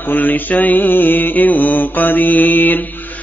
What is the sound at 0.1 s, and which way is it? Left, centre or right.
Music, left.